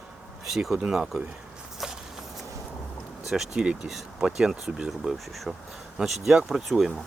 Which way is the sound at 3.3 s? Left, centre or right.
Centre.